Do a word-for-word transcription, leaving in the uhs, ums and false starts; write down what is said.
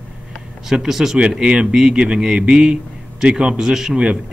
Synthesis, we had A and B giving A B. Decomposition, we have